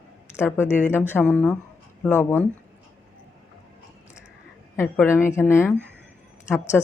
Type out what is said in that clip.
তারপর দিয়ে দিলাম সামান্য লবণ। এরপরে আমি এখানে হাফ চা